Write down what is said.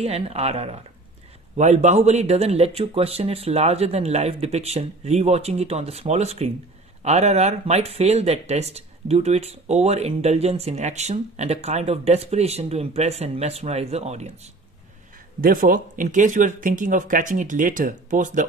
And RRR. While Baahubali doesn't let you question its larger-than-life depiction rewatching it on the smaller screen, RRR might fail that test due to its overindulgence in action and a kind of desperation to impress and mesmerize the audience. Therefore, in case you are thinking of catching it later, post the